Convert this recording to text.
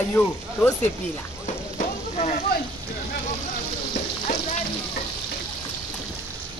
Yo tosepela.